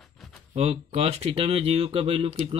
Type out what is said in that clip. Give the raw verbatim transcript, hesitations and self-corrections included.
और cos theta में zero का वैल्यू कितना।